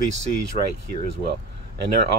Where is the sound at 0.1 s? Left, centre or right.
Right.